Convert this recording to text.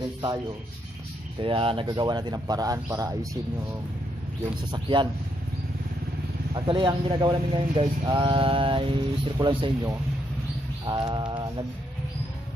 Tayo. Kaya nagagawa natin ng paraan para ayusin yung sasakyan. Actually, ang ginagawa namin ngayon guys ay share ko lang sa inyo. Nag